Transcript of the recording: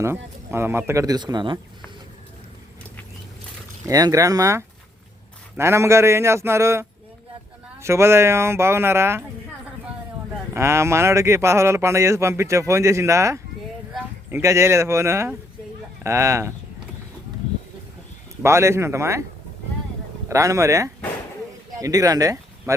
మా అత్తగారు తీసుకున్నాను. ఏం గ్రాండ్మా, నాయనమ్మ గారు ఏం చేస్తున్నారు? శుభోదయం, బాగున్నారా? మనవడికి 16 రోజులు పండగ చేసి పంపించా, ఫోన్ చేసిందా? ఇంకా చేయలేదా ఫోను? బాగాలేసిందంటమా? రాండి మరి, ఇంటికి రండి మరి.